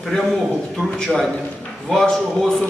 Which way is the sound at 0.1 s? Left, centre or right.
Centre.